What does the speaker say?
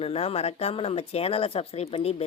மறக்காமல் நம்ம சேனலை சப்ஸ்கிரைப் பண்ணி.